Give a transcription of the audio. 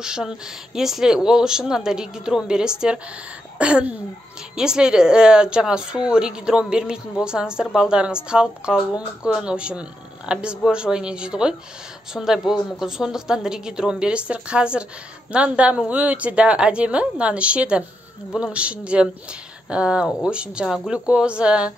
Үшін, если ол үшін мынандай регидрон бересіздер. Если жаңа су, регидрон бермейтін болсаңыздар, балдарыңыз талып қалуы мүмкін, в общем, обезвоживание дейді ғой, сондай болуы мүмкін. Сондықтан регидрон бересіздер. Қазір мынаның дәмі өте әдемі, мынаны ішеді. Бұның ішінде, в общем, жаңа глюкоза.